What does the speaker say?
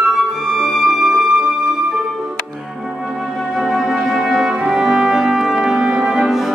(no speech)